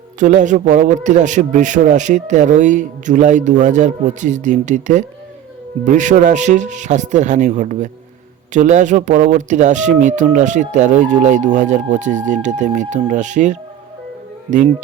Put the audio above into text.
চলে আসবো পরবর্তী রাশি বৃষ রাশি। 13ই জুলাই 2025 দিনটিতে বৃষ রাশির স্বাস্থ্যের হানি ঘটবে। চলে আসবো পরবর্তী রাশি মিথুন রাশি। 13ই জুলাই 2025 দিনটিতে মিথুন রাশির দিনটি।